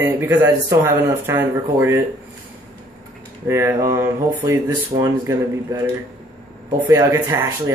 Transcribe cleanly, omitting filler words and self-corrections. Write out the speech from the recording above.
Because I just don't have enough time to record it. Yeah, hopefully this one is gonna be better. Hopefully I'll get to actually